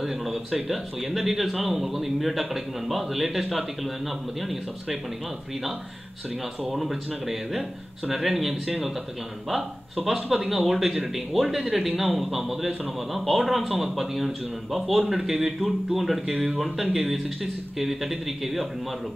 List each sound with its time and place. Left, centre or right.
0.0 s a man's voice: centre
6.7 s a man's voice: centre
10.0 s a man's voice: centre
15.4 s speech: centre
16.0 s a man's voice: centre